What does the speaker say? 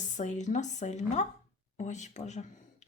Сильно, сильно. Ой, Боже.